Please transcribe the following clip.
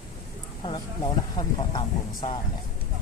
ถ้าวิเคราะห์ตามโครงสร้างเนี่ย